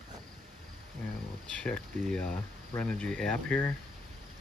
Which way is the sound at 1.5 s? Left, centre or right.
Centre.